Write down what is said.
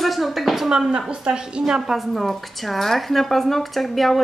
Zacznę od tego, co mam na ustach i na paznokciach. Na paznokciach biały